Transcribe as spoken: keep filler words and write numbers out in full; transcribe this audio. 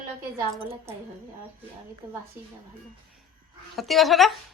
লোকে যা বলে তাই হবে, আর কি, আমি তো বাসি না ভালো। সত্যি বাসা না?